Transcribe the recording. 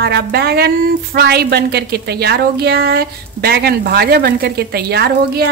हमारा बैगन फ्राई बन करके तैयार हो गया है, बैगन भाजा बन करके तैयार हो गया।